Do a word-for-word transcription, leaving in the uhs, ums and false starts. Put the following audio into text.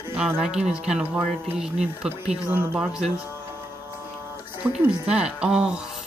Oh, that game is kind of hard because you need to put peaks on the boxes. What game is that? Oh.